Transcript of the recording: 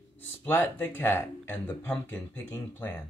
Splat the Cat and the Pumpkin Picking Plan.